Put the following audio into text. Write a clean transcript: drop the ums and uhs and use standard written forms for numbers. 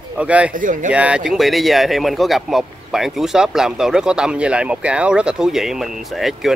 Ok, và chuẩn bị đi về thì mình có gặp một bạn chủ shop làm đồ rất có tâm với lại một cái áo rất là thú vị, mình sẽ kêu.